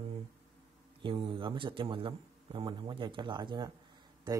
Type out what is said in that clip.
Nhiều người gửi message cho mình lắm mà mình không có giờ trả lời chứ. Đây.